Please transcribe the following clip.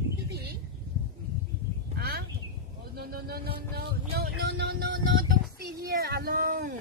Pee? Huh? Oh, no, no, no, no, no, no, no, no, no, no, don't sit here alone.